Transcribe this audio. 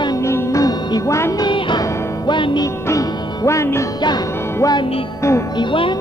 Wani nu, iwani a, wani ki, wani ya, wani ku, iwani.